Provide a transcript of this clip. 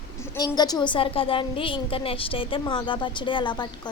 ఇంకా చూసారు కదండి, ఇంకా నెక్స్ట్ అయితే మాగా పచ్చడి ఎలా పట్టుకోవాలి.